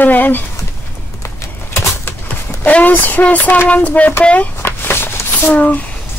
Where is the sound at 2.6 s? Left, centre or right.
Left.